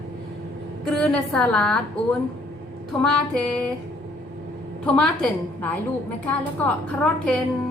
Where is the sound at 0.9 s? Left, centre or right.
Centre.